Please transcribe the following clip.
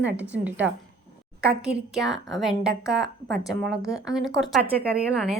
നട്ടിട്ടുണ്ട് കേട്ടോ. കക്കിരിക്ക, വെണ്ടക്ക, പച്ചമുളക്, അങ്ങനെ കുറച്ച് പച്ചക്കറികളാണ്.